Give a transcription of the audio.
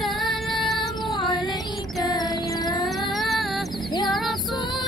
Assalamu alaika ya Rasul.